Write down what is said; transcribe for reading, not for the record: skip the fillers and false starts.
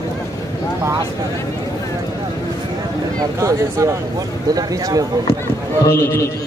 पास दोनों बीच में बोल।